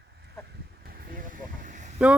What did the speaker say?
ปีมันบ่หัก เนาะ